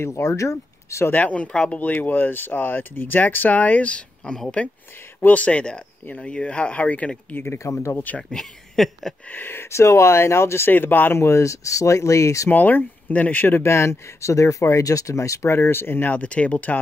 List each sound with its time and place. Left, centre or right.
0.0 s speech: left
1.1 s speech: left
7.4 s speech: left
7.9 s speech: left
8.2 s speech: centre
9.3 s speech: left
10.7 s speech: left
11.1 s speech: left
12.4 s speech: left
13.6 s speech: left
16.1 s speech: left